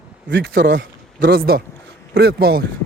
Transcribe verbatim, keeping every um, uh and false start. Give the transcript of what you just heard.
Виктора Дрозда. Привет, малый.